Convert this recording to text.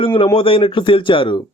నమోదైనట్లు తేల్చారు.